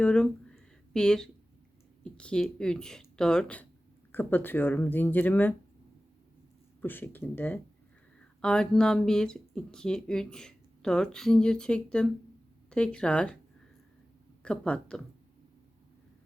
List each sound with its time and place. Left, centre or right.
0.0 s a sound: centre
2.1 s speech: centre
6.8 s speech: centre
14.4 s speech: centre